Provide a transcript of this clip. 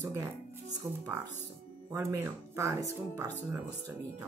Che è scomparso, o almeno pare scomparso dalla vostra vita.